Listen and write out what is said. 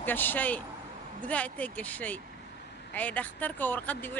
Gashay gudaha, intay gashay ay dhakhtarka warqaddii u.